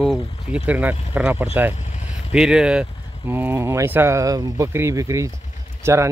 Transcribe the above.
ये करना करना पड़ता है। फिर ऐसा बकरी बिकरी चराने।